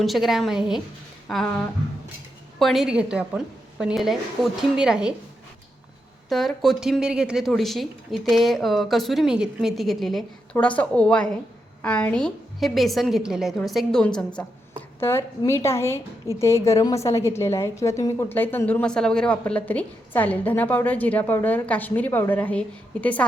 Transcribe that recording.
200 gram आहे हे. पनीर घेतो आहे आपण, पनीर आहे, कोथिंबीर आहे, तर कोथिंबीर घेतली थोडीशी, इथे कसुरी मेथी घेतलेली आहे, थोडासा ओवा आहे आणि हे बेसन घेतलेलं आहे थोडंसं 1-2 चमचा. तर मीठ आहे, इथे गरम मसाला घेतलेला आहे किंवा तुम्ही कुठलाही तंदूर मसाला वगैरे वापरला तरी चालेल. धना पावडर, जिरा पावडर, काश्मीरी पावडर आहे इथे.